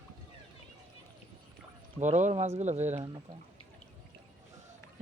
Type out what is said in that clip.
বড় বড় মাছগুলো বের হয় না তো।